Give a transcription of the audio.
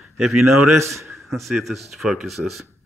If you notice, let's see if this focuses.